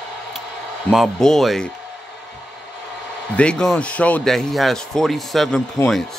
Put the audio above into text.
My boy, they gonna show that he has 47 points.